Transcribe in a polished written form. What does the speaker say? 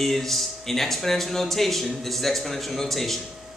Is in exponential notation, this is exponential notation.